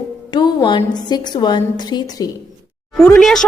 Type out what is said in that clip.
216133। Purulia.